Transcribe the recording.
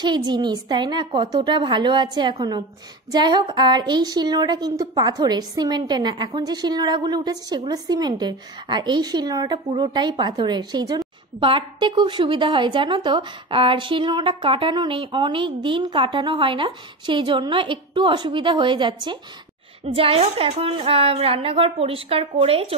সেই জিনিস, তাই না? কতটা ভালো আছে এখনো। যাই হোক, আর এই শিলনোড়াটা কিন্তু পাথরের, সিমেন্টের না। এখন যে শিলনোড়াগুলো উঠেছে সেগুলো সিমেন্টের, আর এই শিলনোড়াটা পুরোটাই পাথরের, সেই জন্য বাটতে খুব সুবিধা হয় জানো তো। আর শিলনোড়াটা কাটানো নেই, অনেক দিন কাটানো হয় না, সেই জন্য একটু অসুবিধা হয়ে যাচ্ছে। যাই হোক, এখন রান্নাঘর পরিষ্কার করে।